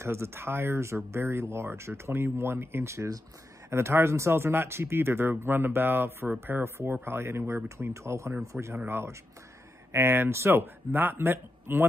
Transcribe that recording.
Because the tires are very large. They're 21 inches, and the tires themselves are not cheap either. They're run about, for a pair of four, probably anywhere between $1,200 and $1,400. And so not met one.